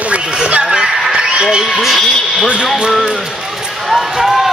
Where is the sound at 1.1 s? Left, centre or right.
Right.